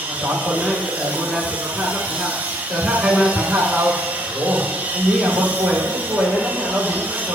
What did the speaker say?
สอนคนให้ดูแลสุขภาพรักษาแต่ถ้าใครมาสัมภาษณ์เราโอ้อันนี้คนป่วยไม่ป่วยเลยนะเนี่ยเราเห็น